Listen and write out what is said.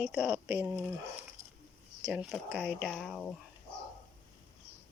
นี่ก็เป็น จันทร์ประกายดาว